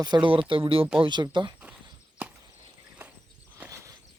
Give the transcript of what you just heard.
सडवरचा video पाहू शकता.